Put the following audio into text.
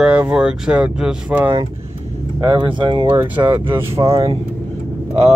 Drive works out just fine. Everything works out just fine.